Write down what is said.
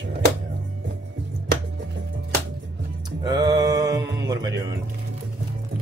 Right now. What am I doing?